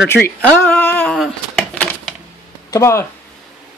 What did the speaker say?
Or treat. Ah! Come on.